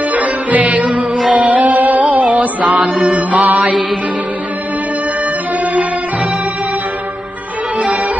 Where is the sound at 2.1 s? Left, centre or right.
Right.